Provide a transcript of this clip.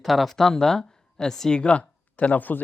Taraftan da siga telaffuz.